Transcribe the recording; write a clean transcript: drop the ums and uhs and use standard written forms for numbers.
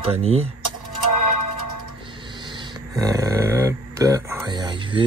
Compagnie. Hop, on va y arriver.